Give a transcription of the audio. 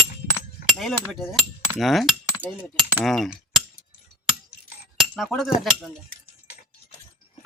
Daily ఒకటి పెట్టేది. ఆ? డైలీ పెట్టి. ఆ. నా కొడుకు ఎట్లా ఉంది?